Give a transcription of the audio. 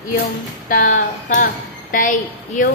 யும் த ஹ தை யும்.